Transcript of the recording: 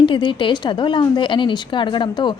ఏంటిది టేస్ట్ అదోలా ఉంది అని నిష్క అడగడంతో.